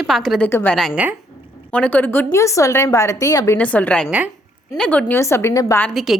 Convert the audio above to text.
பார்க்கறதுக்கு வராங்க. உனக்கு ஒரு குட் நியூஸ் சொல்கிறேன் பாரதி அப்படின்னு சொல்கிறாங்க. என்ன குட் நியூஸ் அப்படின்னு பாரதி.